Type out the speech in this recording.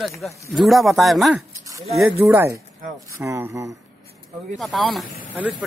जूड़ा बताए ना, ये जूड़ा है। हाँ। हाँ, हाँ। बताओ ना। अनुज।